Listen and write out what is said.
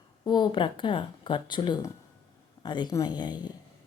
ఓ ప్రక్క ఖర్చులు అధికమయ్యాయి.